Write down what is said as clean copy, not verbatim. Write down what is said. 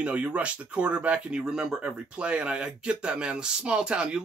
You rush the quarterback and you remember every play, and I get that, man. The small town, you